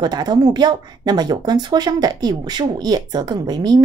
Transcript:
够达到目标，那么有关磋商的第55页则更为秘密。